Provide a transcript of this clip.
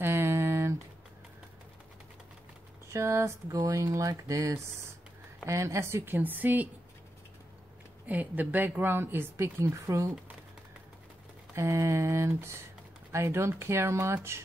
And just going like this, and as you can see, the background is peeking through, and I don't care much.